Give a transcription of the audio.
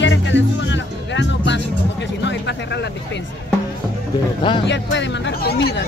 Quieren que le suban a los granos básicos, porque si no, él va a cerrar las despensas. ¿De verdad? Y él puede mandar comida.